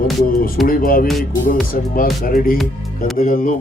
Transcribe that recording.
ಒಂದು ಸುಳಿಬಾವಿ, ಕೂಡಲ ಸಂಗಮ, ಕರಡಿ, ಕಂದಗಲ್ಲು.